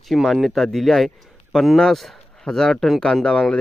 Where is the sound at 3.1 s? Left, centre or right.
Left.